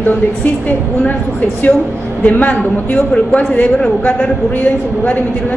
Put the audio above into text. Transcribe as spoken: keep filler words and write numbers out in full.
Donde existe una sujeción de mando, motivo por el cual se debe revocar la recurrida, en su lugar emitir una